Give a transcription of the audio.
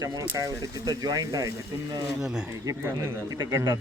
त्यामुळे काय होतं, जिथं जॉईंट आहे तिथून हे तिथं गड्डा.